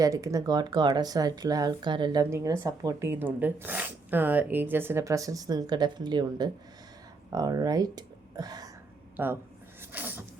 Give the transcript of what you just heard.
വിചാരിക്കുന്ന God, goddess ആയിട്ടുള്ള ആൾക്കാരെല്ലാം നിങ്ങളെ സപ്പോർട്ട് ചെയ്യുന്നുണ്ട്. ഏഞ്ചൽസിന്റെ പ്രസൻസ് നിങ്ങൾക്ക് ഡെഫിനറ്റ്ലി ഉണ്ട്. റൈറ്റ്. ആ.